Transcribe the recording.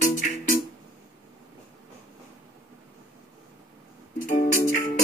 (no speech)